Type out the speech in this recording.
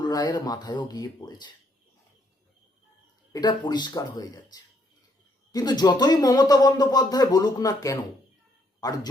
রায়ের মাথায়ও গিয়ে পড়েছে, এটা পরিষ্কার হয়ে যাচ্ছে। কিন্তু যতই মমতা বন্দ্যোপাধ্যায় বলুক না কেন, আর